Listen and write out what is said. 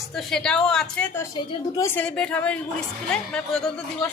তো সেটাও আছে। তো সেই জন্য দুটোই সেলিব্রেট হবে রিভুর স্কুলে, মানে প্রজাতন্ত্র দিবস।